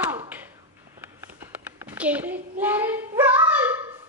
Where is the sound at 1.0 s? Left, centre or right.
Centre.